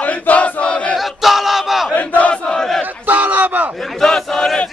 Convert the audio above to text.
انتصرت. الطلبة انتصرت. الطلبة انتصرت.